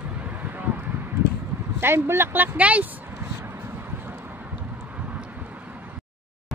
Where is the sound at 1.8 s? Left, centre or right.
Right.